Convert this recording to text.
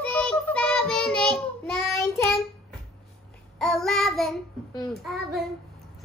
6, 7, 8, 9, 10, 11, 11.